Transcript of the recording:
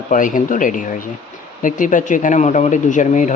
পরেই কিন্তু রেডি হয়ে যায়। দেখতেই পাচ্ছ এখানে মোটামুটি 2-4 মিনিট।